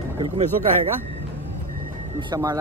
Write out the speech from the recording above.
Ele começou a carregar? Vamos chamar.